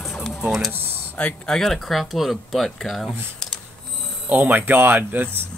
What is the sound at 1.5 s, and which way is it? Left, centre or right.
Speech, centre.